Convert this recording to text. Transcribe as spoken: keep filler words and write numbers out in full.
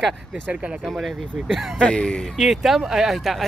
De cerca la cámara es difícil. Sí. Y estamos, ahí está.